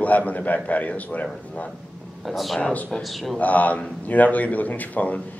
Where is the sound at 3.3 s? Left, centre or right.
Left.